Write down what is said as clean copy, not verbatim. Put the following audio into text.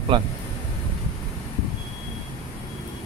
Lên.